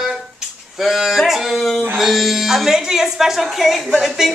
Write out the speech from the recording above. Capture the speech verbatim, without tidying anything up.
Birthday to me. I made you your special cake, but the thing.